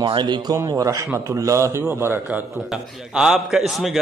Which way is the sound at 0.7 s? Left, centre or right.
Right.